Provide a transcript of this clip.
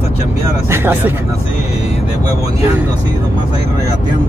A chambear así, que andan así de huevoneando, así, nomás ahí regateando.